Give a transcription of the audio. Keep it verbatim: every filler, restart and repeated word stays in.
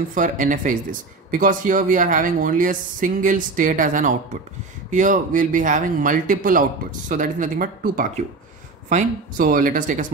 For N F A is this, because here we are having only a single state as an output. Here we'll be having multiple outputs, so that is nothing but two power q. Fine. So let us take a small